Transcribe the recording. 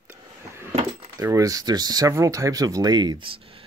There's several types of lathes.